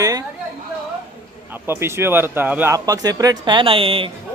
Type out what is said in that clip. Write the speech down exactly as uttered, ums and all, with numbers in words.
आप्पा पिशवी भरता. आप्पा separate fan आहे.